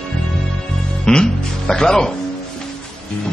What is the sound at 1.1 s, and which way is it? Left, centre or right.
Music, left.